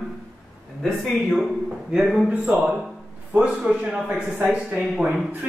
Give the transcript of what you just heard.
In this video, we are going to solve first question of exercise 10.3.